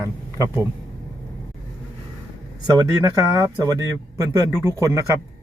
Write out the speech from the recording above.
ครับผม สวัสดีนะครับ สวัสดีเพื่อนๆทุกๆคนนะครับ